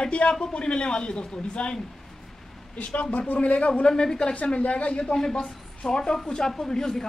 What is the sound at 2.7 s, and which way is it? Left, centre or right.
Speech, left.